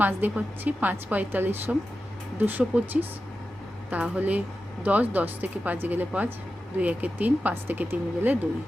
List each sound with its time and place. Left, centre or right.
0.0 s a woman's voice: right